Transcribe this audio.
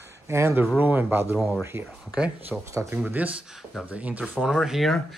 And the room and bathroom over here, okay? So starting with this, you have the interphone over here.